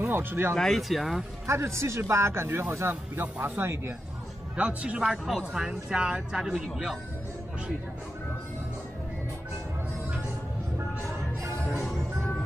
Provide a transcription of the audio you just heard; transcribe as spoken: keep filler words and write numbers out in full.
很好吃的样子。来一起啊！它这七十八，感觉好像比较划算一点。然后七十八套餐加加这个饮料，我试一下。